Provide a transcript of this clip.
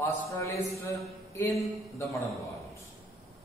Pastoralist in the modern world.